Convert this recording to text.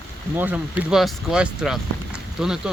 Можемо під вас скласть трактор. То не то.